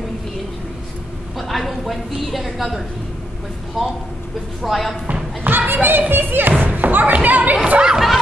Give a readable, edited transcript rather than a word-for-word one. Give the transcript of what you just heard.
Doing thee injuries, but I will wed thee in another key, with pomp, with triumph, and Happy me, Theseus! Our renowned.